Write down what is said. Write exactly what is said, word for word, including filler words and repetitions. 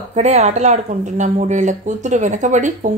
అక్కడే ఆటలాడుకుంటున్న మూడేళ్ల కూతురు వెనకబడి.